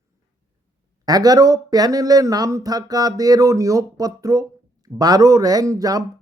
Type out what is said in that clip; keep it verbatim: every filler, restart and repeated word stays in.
এগারো, প্যানেলে নাম থাকাদেরও নিয়োগপত্র। বারো, র্যাঙ্ক জাম্প।